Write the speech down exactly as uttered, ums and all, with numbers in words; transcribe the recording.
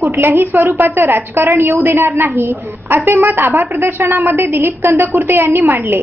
कुठल्याही स्वरूपाचं राजकारण येऊ देणार नाही, असे मत आभार प्रदर्शनामध्ये दिलीप कंदकुर्ते यांनी मांडले.